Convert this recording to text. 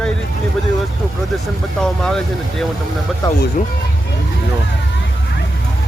કઈ રીતની બધી વસ્તુ પ્રદર્શન બતાવવામાં આવે છે ને તે હું તમને બતાવું છું. જો.